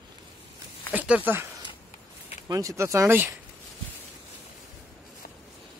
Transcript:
यस्तो त मान्छे त चाँडै।